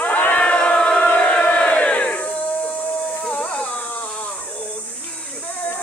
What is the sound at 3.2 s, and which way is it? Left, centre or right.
Carnatic music, left.